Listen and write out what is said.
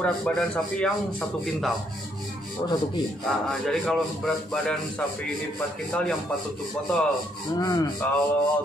Berat badan sapi yang 1 kintal. Oh, 1 kintal. Nah, jadi kalau berat badan sapi ini 4 kintal, yang 4 tutup botol. Kalau